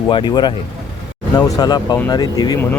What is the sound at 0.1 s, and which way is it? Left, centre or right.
Speech, centre.